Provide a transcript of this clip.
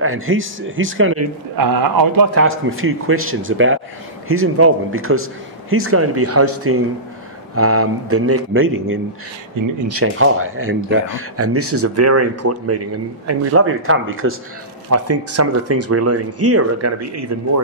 And he's going to, I would like to ask him a few questions about his involvement, because he's going to be hosting the next meeting in Shanghai, and this is a very important meeting, and we'd love you to come because I think some of the things we're learning here are going to be even more.